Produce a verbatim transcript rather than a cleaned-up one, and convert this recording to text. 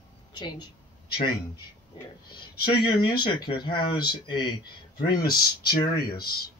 Change. Change. Yeah. So your music, it has a very mysterious.